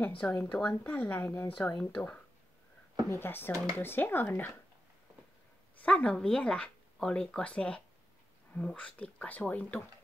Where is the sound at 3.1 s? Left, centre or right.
Left.